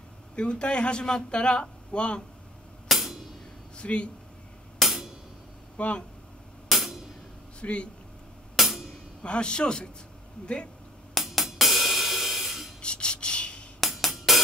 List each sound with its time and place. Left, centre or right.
0.4 s a man's voice: left
2.9 s music: centre
3.7 s speech: left
4.7 s music: centre
5.8 s speech: left
6.7 s music: centre
7.6 s a man's voice: left
8.5 s music: centre
9.2 s a man's voice: left
11.1 s music: centre
12.8 s a sound: left
13.7 s music: centre